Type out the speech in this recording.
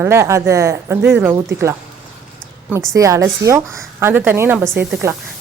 அதை வந்து இதில் ஊற்றிக்கலாம். மிக்சியை அலசியும் அந்த தண்ணியை நம்ம சேர்த்துக்கலாம்.